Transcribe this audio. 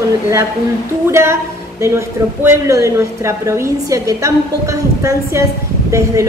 La cultura de nuestro pueblo, de nuestra provincia, que tan pocas instancias desde